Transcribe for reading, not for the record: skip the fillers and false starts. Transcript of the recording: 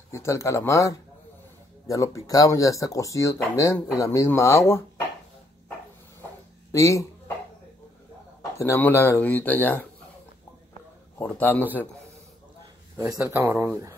Aquí está el calamar. Ya lo picamos, ya está cocido también en la misma agua. Y tenemos la verdurita ya cortándose. Ahí está el camarón, mira.